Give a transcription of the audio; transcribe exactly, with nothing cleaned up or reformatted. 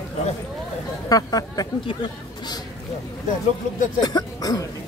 Thank you. There, look, look that side.